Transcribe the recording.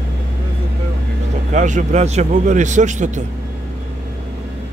Što kaže braća Bugari, същото.